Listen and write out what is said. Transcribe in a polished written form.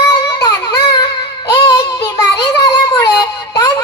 पण त्यांना एक बिमारी झाल्यामुळे.